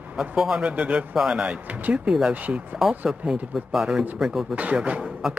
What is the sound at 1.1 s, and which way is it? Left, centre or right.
Speech, centre.